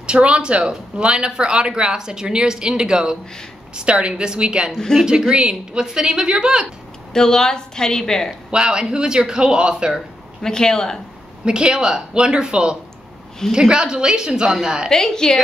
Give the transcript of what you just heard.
Toronto, line up for autographs at your nearest Indigo starting this weekend. Leeta Green, what's the name of your book? The Lost Teddy Bear. Wow, and who is your co-author? Michaela. Michaela, wonderful. Congratulations on that. Thank you.